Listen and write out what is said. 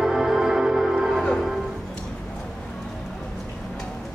(no speech)